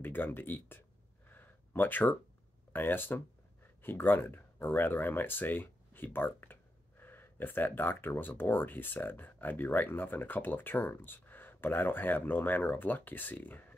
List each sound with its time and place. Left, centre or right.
0.0 s speech: left
1.3 s a sound: left
2.7 s speech: left